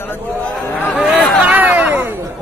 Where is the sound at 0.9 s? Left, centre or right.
Right.